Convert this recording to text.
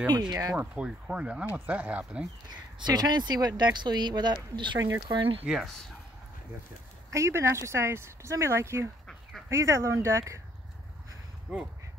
Damage your corn, pull your corn down. I don't want that happening. So you're trying to see what ducks will eat without destroying your corn? Yes. Yes, yes. Are you been ostracized? Does anybody like you? Are you that lone duck? Ooh.